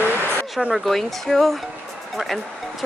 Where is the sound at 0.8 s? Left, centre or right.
Centre.